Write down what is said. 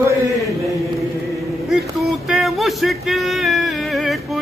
کوئی نہیں۔ توں تے مشکل۔